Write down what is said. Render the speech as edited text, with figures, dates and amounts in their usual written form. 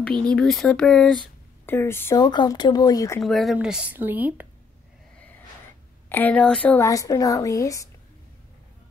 Beanie Boo slippers. They're so comfortable, you can wear them to sleep. And also, last but not least,